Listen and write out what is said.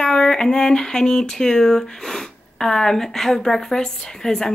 Shower, and then I need to have breakfast because I'm